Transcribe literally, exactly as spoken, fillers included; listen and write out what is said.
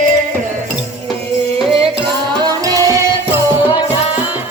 કોને કોના.